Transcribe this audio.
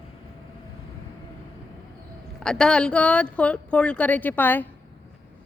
आता अलगद फोल्ड करायचे पाय.